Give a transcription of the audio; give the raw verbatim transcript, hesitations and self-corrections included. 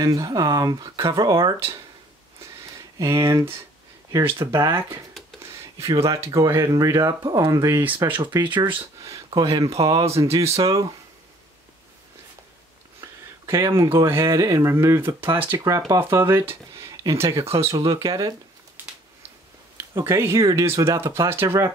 And um, cover art, and here's the back. If you would like to go ahead and read up on the special features, go ahead and pause and do so. Okay, I'm gonna go ahead and remove the plastic wrap off of it and take a closer look at it. Okay, here it is without the plastic wrap.